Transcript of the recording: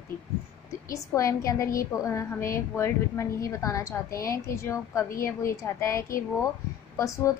तो इस पोएम के अंदर ये हमें वॉल्ट विटमन यही बताना चाहते हैं कि जो कवि है वो ये चाहता है कि वो पशुओं।